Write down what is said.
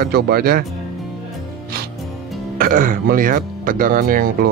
Cobanya melihat tegangan yang keluar.